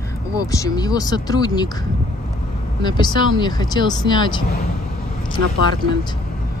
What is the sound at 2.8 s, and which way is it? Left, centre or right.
Speech, centre.